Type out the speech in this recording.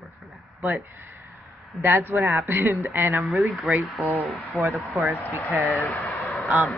For that. But that's what happened, and I'm really grateful for the course because